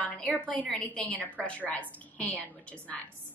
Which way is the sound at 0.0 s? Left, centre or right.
Centre.